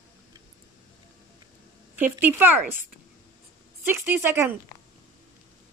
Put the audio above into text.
51st, 62nd.